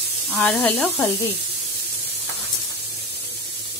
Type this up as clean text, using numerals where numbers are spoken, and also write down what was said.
আর হলো হলদি।